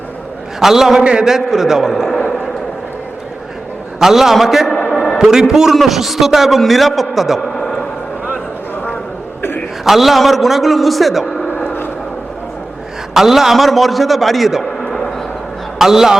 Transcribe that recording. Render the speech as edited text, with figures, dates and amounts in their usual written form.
আল্লাহ আমাকে হেদায়েত করে দাও, আল্লাহ আল্লাহ আমাকে পরিপূর্ণ সুস্থতা এবং নিরাপত্তা দাও, আল্লাহ আমার গুনাহগুলো মুছে দাও, আল্লাহ আমার মর্যাদা বাড়িয়ে দাও, আল্লাহ।